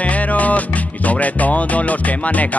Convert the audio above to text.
Y sobre todo los que manejan.